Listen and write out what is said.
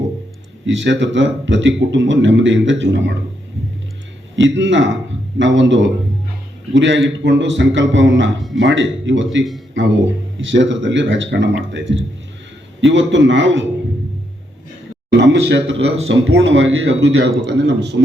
ಈ ಕ್ಷೇತ್ರದ ಪ್ರತಿ ಕುಟುಂಬ ನೆಮ್ಮದಿಯಿಂದ ಜೀವನ ಮಾಡಬೇಕು. ಇದನ್ನ ನಾವೊಂದು ಗುರಿಯಾಗಿಟ್ಕೊಂಡು ಸಂಕಲ್ಪವನ್ನು ಮಾಡಿ ಇವತ್ತು ನಾವು ಈ ಕ್ಷೇತ್ರದಲ್ಲಿ ರಾಜಕಾರಣ ಮಾಡ್ತಾಯಿದ್ದೀವಿ. ಇವತ್ತು ನಾವು ನಮ್ಮ ಕ್ಷೇತ್ರದ ಸಂಪೂರ್ಣವಾಗಿ ಅಭಿವೃದ್ಧಿ ಆಗ್ಬೇಕಂದ್ರೆ ನಮ್ಮ.